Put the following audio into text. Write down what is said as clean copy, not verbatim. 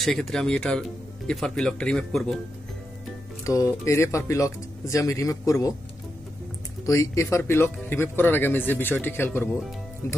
সেক্ষেত্রে আমি এটার এফআরপি লকটা রিমুভ করব। তো এর এফআরপি লক যে আমি রিমুভ করব, তো এই FRP lock remove করার আগে আমি যে বিষয়টি খেয়াল করব,